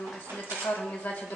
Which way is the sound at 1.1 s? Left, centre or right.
Left.